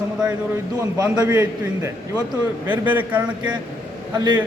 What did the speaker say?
ಸಮುದಾಯದವರು ಇದ್ದು ಒಂದು ಬಾಂಧವ್ಯ ಇತ್ತು ಹಿಂದೆ. ಇವತ್ತು ಬೇರೆ ಬೇರೆ ಕಾರಣಕ್ಕೆ ಅಲ್ಲಿ.